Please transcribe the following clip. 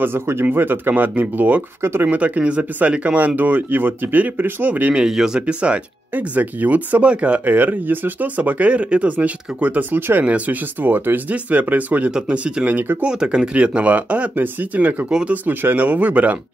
Заходим в этот командный блок, в который мы так и не записали команду, и вот теперь пришло время ее записать. Execute собака R, если что, собака R — это значит какое-то случайное существо, то есть действие происходит относительно не какого-то конкретного, а относительно какого-то случайного выбора.